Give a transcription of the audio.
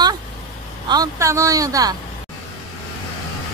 Olha o tamanho da...